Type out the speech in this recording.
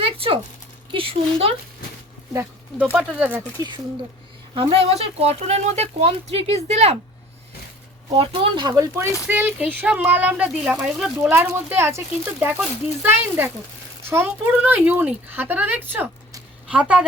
দেখছো কি সুন্দর, দেখো দোপাট্টাটা দেখো কি সুন্দর। আমরা এবছর কটনের মধ্যে কম থ্রি পিস দিলাম, কটন, ভাগলপুরি সিল্ক এইসব মাল আমরা দিলাম। আর এগুলো ডোলার মধ্যে আছে, কিন্তু দেখো ডিজাইন দেখো সম্পূর্ণ ইউনিক। হাতাটা দেখছো, হাতা।